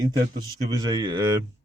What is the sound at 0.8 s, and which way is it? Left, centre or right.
Speech, centre.